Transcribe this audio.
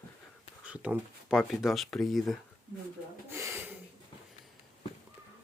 Так що там папі даш, приїде. Ну, да.